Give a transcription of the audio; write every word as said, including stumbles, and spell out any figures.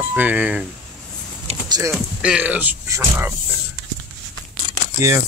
Dropping. Temp is dropping. Yeah.